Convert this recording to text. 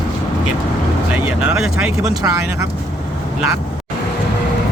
เก็บรายละเอียดแล้วเราก็จะใช้เคเบิล tie นะครับ รัด